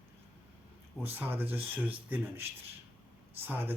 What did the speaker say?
O sadece söz dememiştir. Sadece